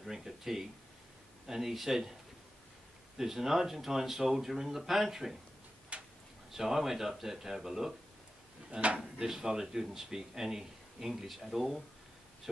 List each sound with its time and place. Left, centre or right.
0.0 s speech: centre
3.2 s speech: centre
5.9 s a sound: right
6.5 s speech: centre
8.7 s speech: right
9.2 s speech: centre